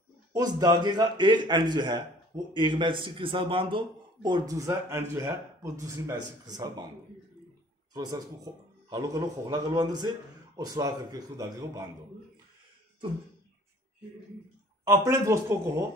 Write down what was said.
उस धागे का एक एंड जो है वो एक मैच स्टिक के साथ बांध दो और दूसरा एंड जो है वो दूसरी मैच स्टिक के साथ बांध दो। थोड़ा सा उसको हालो कर लो, खोखला कर लो अंदर से और सुराख करके उसको धागे को बांध दो। तो अपने दोस्त को कहो।